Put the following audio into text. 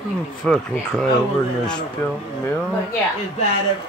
Don't fucking cry over no spilt milk. But yeah. Is that